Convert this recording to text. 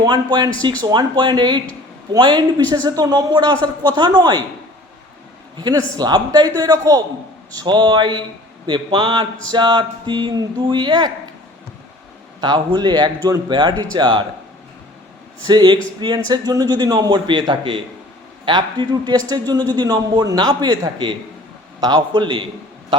1.6, 1.8 point বিশেষে তো নম্বর আসার কথা নয়। এখানে স্ল্যাবটাই তো এরকম 6, 5, 4, 3, 2, 1। তাহলে একজন প্যারা টিচার সে এক্সপিরিয়েন্সের জন্য যদি নম্বর পেয়ে থাকে, অ্যাপটিটিউড টেস্টের জন্য যদি নম্বর না পেয়ে থাকে, তাহলে।